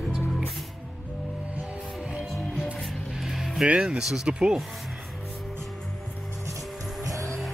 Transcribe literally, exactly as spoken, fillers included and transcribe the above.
And this is the pool.